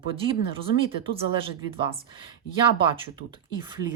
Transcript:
Подібне. Розумієте, тут залежить від вас. Я бачу тут і флірт.